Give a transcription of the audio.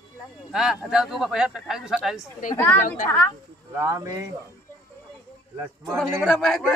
हाँ, अच्छा, तू भैया, टाइल्स बिछा, टाइल्स। देखो, राम हे, लक्ष्मण हे।